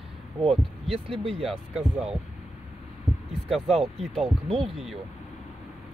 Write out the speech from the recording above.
Вот, если бы я сказал и сказал и толкнул ее,